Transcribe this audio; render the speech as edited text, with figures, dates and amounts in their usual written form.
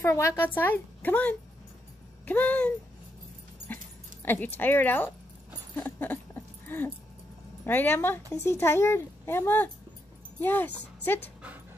For a walk outside? Come on. Come on. Are you tired out? Right, Emma? Is he tired? Emma? Yes. Sit.